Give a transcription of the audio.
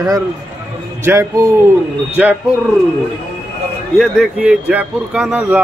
शहर जयपुर, जयपुर, ये देखिए जयपुर का नज़ारा।